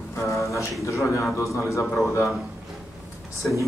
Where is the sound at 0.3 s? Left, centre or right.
Left.